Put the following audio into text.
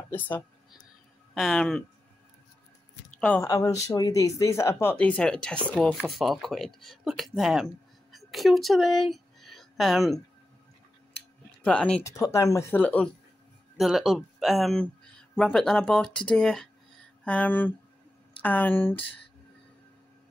This up. Oh, I will show you these. I bought these out at Tesco for £4. Look at them. How cute are they? But I need to put them with the little rabbit that I bought today. And